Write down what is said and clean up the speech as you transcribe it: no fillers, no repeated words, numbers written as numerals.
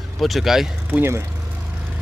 Poczekaj, płyniemy.